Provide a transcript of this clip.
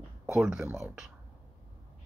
Called them out.